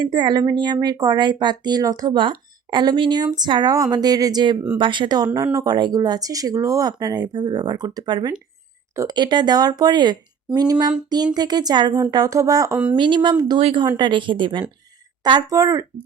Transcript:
কিন্তু অ্যালুমিনিয়ামের কড়াই, পাতিল অথবা অ্যালুমিনিয়াম ছাড়াও আমাদের যে বাসাতে অন্যান্য কড়াইগুলো আছে সেগুলোও আপনারা এভাবে ব্যবহার করতে পারবেন। তো এটা দেওয়ার পরে মিনিমাম 3 থেকে 4 ঘন্টা অথবা মিনিমাম 2 ঘন্টা রেখে দেবেন। তারপর।